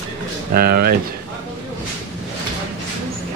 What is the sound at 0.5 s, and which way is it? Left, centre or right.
Speech, right.